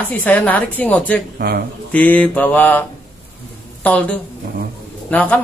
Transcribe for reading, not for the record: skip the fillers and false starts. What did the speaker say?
Sih saya narik sih ngojek di bawah tol tuh. Nah kan.